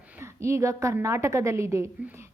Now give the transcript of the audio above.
ಈಗ ಕರ್ನಾಟಕದಲ್ಲಿದೆ.